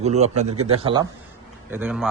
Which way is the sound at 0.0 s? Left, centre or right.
Right.